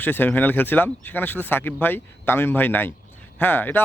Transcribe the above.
Semifinal খেলছিলাম, সেখানে শুধু সাকিব ভাই, তামিম ভাই নাই। হ্যাঁ, এটা।